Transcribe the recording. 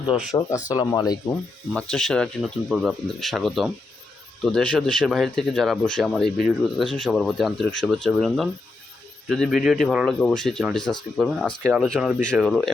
দর্শক, আসসালামু আলাইকুম। মাছ চাষের একটি নতুন পর্বে আপনাদেরকে স্বাগতম। তো দেশ ও দেশের বাইরে থেকে যারা বসে আমার এই ভিডিওটি দেখতেছেন, সবার প্রতি আন্তরিক শুভেচ্ছা অভিনন্দন। যদি ভিডিওটি ভালো লাগে, অবশ্যই চ্যানেলটি সাবস্ক্রাইব করবেন। আজকের আলোচনার বিষয় হলো